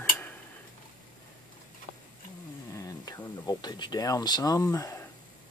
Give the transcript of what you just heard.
And turn the voltage down some.